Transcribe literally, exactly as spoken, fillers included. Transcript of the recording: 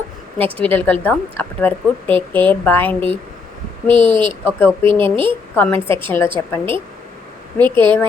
Next వీడియోలో కలుద్దాం. అప్పటి వరకు take care, bye అండి. మీ ఒక ఒపీనియన్ని కామెంట్ సెక్షన్లో చెప్పండి. మీకు ఏమైనా.